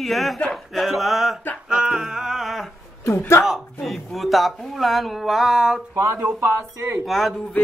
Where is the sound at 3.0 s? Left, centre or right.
Left.